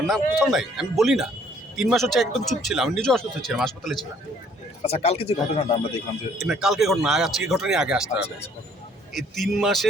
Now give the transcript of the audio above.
না, কোথাও নাই, আমি বলি না। 3 মাস হচ্ছে একদম চুপ ছিলাম, আমি নিজেও অসুস্থ ছিলাম, হাসপাতালে ছিলাম। আচ্ছা, কালকে যে ঘটনাটা আমরা দেখলাম যে না, কালকে ঘটনা, আজকে ঘটনা আগে আসতে হবে। এই 3 মাসে।